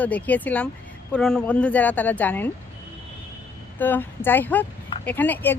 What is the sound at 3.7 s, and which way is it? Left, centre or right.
Speech, centre.